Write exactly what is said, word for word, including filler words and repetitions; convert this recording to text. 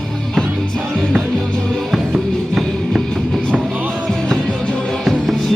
안타를 날려줘요 everyday. 홈런을 날려줘요.